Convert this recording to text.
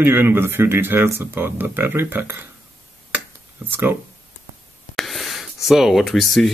You in with a few details about the battery pack. Let's go. So what we see